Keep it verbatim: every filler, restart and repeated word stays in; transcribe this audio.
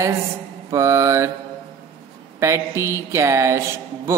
As per petty cash book.